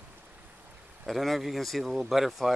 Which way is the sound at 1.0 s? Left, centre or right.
Centre.